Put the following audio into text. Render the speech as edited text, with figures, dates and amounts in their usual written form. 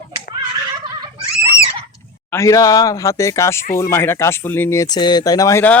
মাহিরা হাতে কাশফুল, মাহিরা কাশফুল নিয়ে নিয়েছে, তাই না মাহিরা?